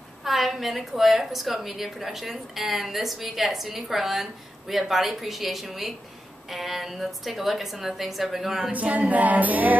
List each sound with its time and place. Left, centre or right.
0.2 s a woman's voice: centre
8.7 s music: right